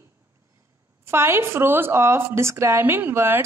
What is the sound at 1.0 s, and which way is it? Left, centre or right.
A woman's voice, right.